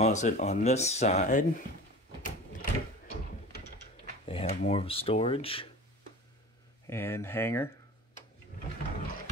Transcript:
Closet on this side. They have more of a storage and hanger.